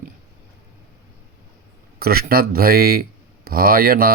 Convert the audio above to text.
கிருஷ்ணத்வை பாயனா.